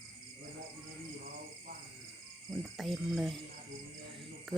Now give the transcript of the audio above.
มันเต็มเลย